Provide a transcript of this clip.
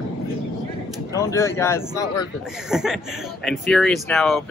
Don't do it, guys. It's not worth it. And Fury's now open.